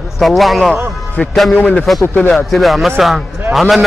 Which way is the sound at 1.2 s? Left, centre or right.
Left.